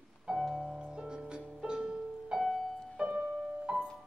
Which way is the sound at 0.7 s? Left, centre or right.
Right.